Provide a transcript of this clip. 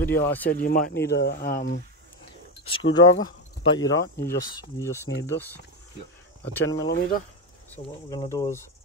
Video I said you might need a screwdriver, but you don't. You just need this, a 10 millimeter. So what we're gonna do is